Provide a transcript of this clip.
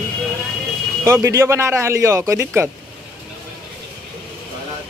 तो वीडियो बना रहा लियो, कोई दिक्कत?